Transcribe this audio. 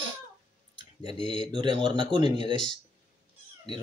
Jadi durian warna kuning ya guys. Di